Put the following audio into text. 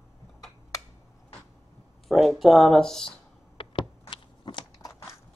Frank Thomas.